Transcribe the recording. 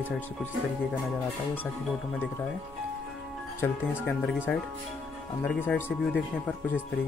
Side से कुछ इस तरीके का नज़र आता है, जैसा कि फोटो में दिख रहा है। चलते हैं इसके अंदर की साइड। अंदर की साइड से व्यू देखने पर कुछ इस तरीके।